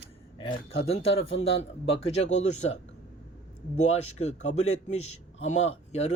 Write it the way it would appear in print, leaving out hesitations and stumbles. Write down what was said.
Eğer kadın tarafından bakacak olursak bu aşkı kabul etmiş ama yarı